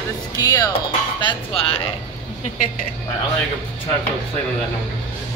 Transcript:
The skills, that's why. All right, I'm not even going to try to put a plate on that number.